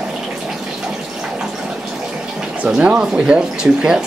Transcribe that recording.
So now we have two cats.